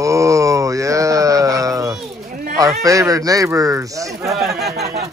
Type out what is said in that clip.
Oh, yeah. Our favorite neighbors. That's right.